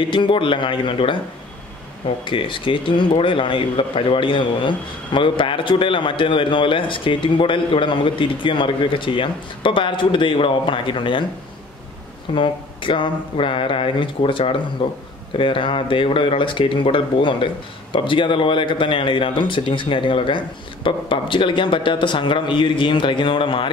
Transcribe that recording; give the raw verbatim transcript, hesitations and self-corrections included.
Skating ബോർഡെല്ലാം കാണിക്കുന്നുണ്ട് ഇവിടെ. Okay, skating ബോർഡിലാണ് ഇവിടെ പരിപാടി എന്ന് തോന്നുന്നു. നമുക്ക് പാരച്യൂട്ടിലാണ് മറ്റേന്ന് വരുന്ന പോലെ സ്കേറ്റിംഗ് ബോർഡിൽ ഇവിടെ നമുക്ക് തിരിക്കുകയും മറിക്കുകയൊക്കെ ചെയ്യാം. അപ്പോൾ പാരച്യൂട്ട് ദേ ഇവിടെ ഓപ്പൺ ആക്കിയിട്ടുണ്ട്. ഞാൻ നോക്കാം ഇവിടെ ആരെ ആരെങ്കിലും കൂടെ ചാടുന്നുണ്ടോ. വേറെ ആ ദേ ഇവിടെ ഒരാൾ സ്കേറ്റിംഗ് ബോർഡിൽ പോകുന്നുണ്ട്. പബ്ജിക്കകത്തുള്ള പോലെയൊക്കെ തന്നെയാണ് ഇതിനകത്തും സെറ്റിങ്സും കാര്യങ്ങളൊക്കെ. അപ്പോൾ പബ്ജി കളിക്കാൻ പറ്റാത്ത സങ്കടം ഈ ഒരു ഗെയിം കളിക്കുന്നതോടെ മാറി.